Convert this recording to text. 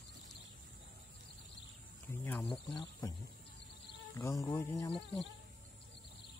Ini nyamuknya apa ini? Ganggu aja nyamuknya.